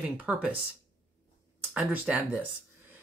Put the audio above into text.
Purpose. Understand this.